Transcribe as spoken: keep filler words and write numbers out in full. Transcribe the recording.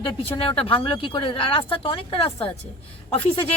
পিছনে ওটা ভাঙলো কি করে? রাস্তা তো অনেকটা রাস্তা আছে। অফিসে যে।